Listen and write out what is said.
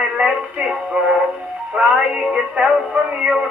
Let it go. Try yourself and you'll